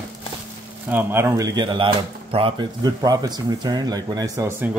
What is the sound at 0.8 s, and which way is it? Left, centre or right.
Speech, centre.